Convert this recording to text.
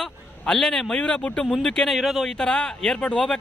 ಅಲ್ಲೇನೆ ಮಯೂರ ಬಿಟ್ಟು ಮುಂದಕ್ಕೇನೆ ಇರೋದು. ಈ ಥರ ಏರ್ಪೋರ್ಟ್ ಹೋಗ್ಬೇಕು.